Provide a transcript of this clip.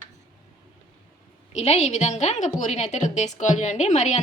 ఇలా ఈ విధంగా ఇంకా పూరిని అయితే రుద్దేసుకోవాలి చూడండి. మరి.